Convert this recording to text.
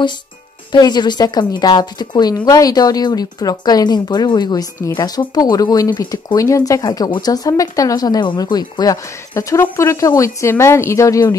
페이지로 시작합니다. 비트코인과 이더리움, 리플 엇갈린 행보를 보이고 있습니다. 소폭 오르고 있는 비트코인 현재 가격 5,300달러 선에 머물고 있고요. 자, 초록불을 켜고 있지만 이더리움,